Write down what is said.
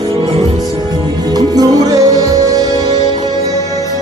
너의 슬픈 노래.